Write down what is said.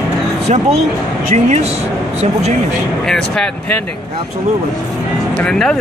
Simple genius, simple genius. And it's patent pending. Absolutely. And another